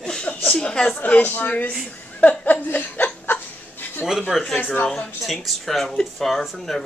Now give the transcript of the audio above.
She has issues. For the birthday girl, Tinks traveled far from Neverland.